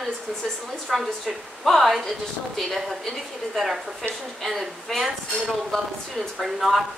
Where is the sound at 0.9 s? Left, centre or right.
Centre.